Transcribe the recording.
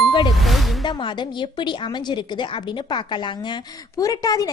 உங்களுக்கு இந்த மாதம் எப்படி அமைஞ்சிருக்குது அப்படின்னு பார்க்கலாங்க. பூரட்டாதி.